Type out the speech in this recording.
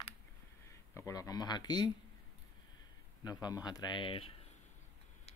Lo colocamos aquí. Nos vamos a traer.